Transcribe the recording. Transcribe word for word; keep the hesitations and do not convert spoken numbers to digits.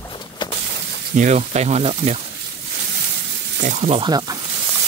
นี่เร็วใกล้ฮอดแล้วเดี๋ยว ใกล้ฮอดรอบแล้ว